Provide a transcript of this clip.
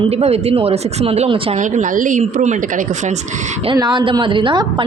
கண்டிப்பாக வித்தின் ஒரு 6 மந்தில் உங்கள் சேனலுக்கு நல்ல இம்ப்ரூவ்மெண்ட் கிடைக்கும் ஃப்ரெண்ட்ஸ். ஏன்னா நான் அந்த மாதிரி தான்.